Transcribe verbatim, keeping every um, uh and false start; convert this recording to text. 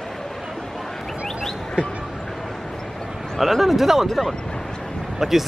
I don't know, no, do that one, do that one. Like you.